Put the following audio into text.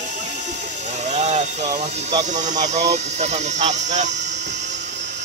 All right, so I want you ducking under my rope and step on the top step.